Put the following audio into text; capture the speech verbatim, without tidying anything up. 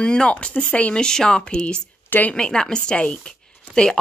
Not the same as Sharpies. Don't make that mistake. They